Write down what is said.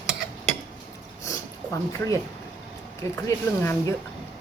ความเครียด แกเครียดเรื่องงานเยอะ